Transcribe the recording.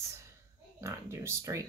Not do straight.